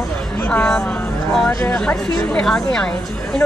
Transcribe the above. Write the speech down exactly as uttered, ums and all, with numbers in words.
और हर फील्ड में आगे आएँ।